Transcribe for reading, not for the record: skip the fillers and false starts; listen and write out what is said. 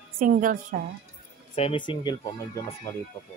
Single siya. Semi-single po, medyo mas maliit pa po.